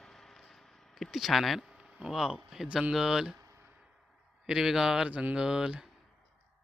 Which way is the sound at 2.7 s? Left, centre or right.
Centre.